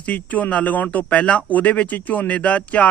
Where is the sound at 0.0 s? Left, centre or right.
Left.